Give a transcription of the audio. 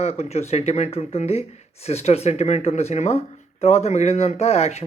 కొంచెం సెంటిమెంట్ ఉంటుంది, sister sentiment ఉన్న సినిమా. తర్వాత మిగిలిందంతా యాక్షన్.